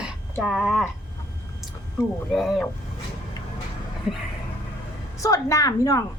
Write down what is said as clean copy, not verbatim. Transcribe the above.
จ้า ดูแล้ว สดน้ำพี่น้อง